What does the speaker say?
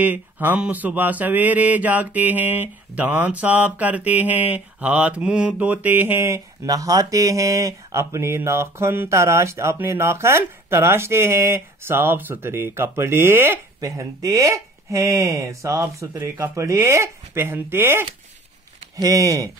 हम सुबह सवेरे जागते हैं, दांत साफ करते हैं, हाथ मुंह धोते हैं, नहाते हैं, अपने नाखून तराशते हैं, साफ सुथरे कपड़े पहनते हैं, साफ सुथरे कपड़े पहनते हैं।